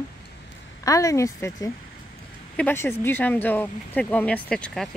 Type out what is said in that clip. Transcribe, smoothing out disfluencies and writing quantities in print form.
Ale niestety chyba się zbliżam do tego miasteczka.